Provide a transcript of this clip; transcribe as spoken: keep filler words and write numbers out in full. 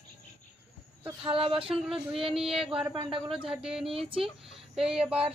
তো থালা বাসনগুলো ধুয়ে নিয়ে ঘর বারান্দাগুলো ঝাঁটিয়ে নিয়েছি। এই এবার।